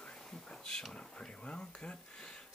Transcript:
I think that's showing up pretty well. Good.